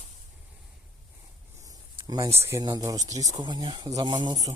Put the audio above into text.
Менш схильна до розтріскування за манусу.